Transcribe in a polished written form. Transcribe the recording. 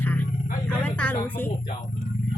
ค่ะ เอาแว่นตาลงสิ